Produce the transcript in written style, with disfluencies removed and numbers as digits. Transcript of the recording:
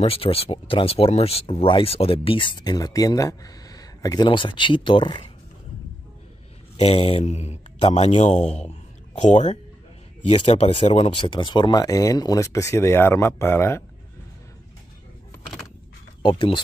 Transformers Rise of the Beast en la tienda. Aquí tenemos a Cheetor en tamaño core. Y este al parecer, bueno, pues se transforma en una especie de arma para Optimus.